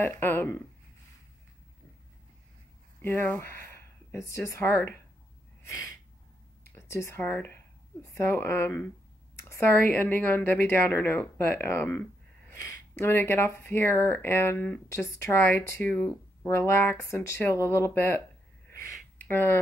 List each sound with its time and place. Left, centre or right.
0.0 s speech: left
3.0 s speech: left
6.6 s a sound: left
7.2 s speech: left
8.1 s speech: left
8.4 s speech: left
12.9 s speech: left
15.9 s speech: centre
16.4 s speech: left
17.0 s speech: left
19.2 s speech: left